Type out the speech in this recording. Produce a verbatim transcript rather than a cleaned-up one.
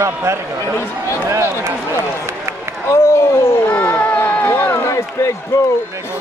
And he's athletic as well. Oh, what a nice big boot.